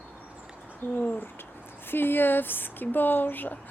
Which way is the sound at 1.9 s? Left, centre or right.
Left.